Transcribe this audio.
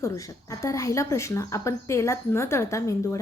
करू शकता. आता राहिला प्रश्न, आपण तेलात न तळता मेंदूवडा.